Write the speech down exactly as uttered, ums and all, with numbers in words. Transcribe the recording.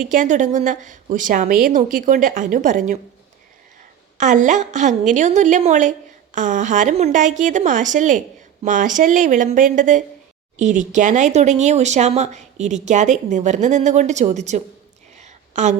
ഇരിക്കാൻ തുടങ്ങുന്ന ഉഷാമയെ നോക്കിക്കൊണ്ട് അനു പറഞ്ഞു. അല്ല, അങ്ങനെയൊന്നുമില്ല മോളെ. ആഹാരം ഉണ്ടാക്കിയത് മാഷല്ലേ, മാഷല്ലേ വിളമ്പേണ്ടത്? ഇരിക്കാനായി തുടങ്ങിയ ഉഷാമ ഇരിക്കാതെ നിവർന്നു നിന്നുകൊണ്ട് ചോദിച്ചു.